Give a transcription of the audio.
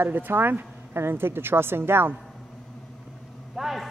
At a time, and then take the trussing down. Guys.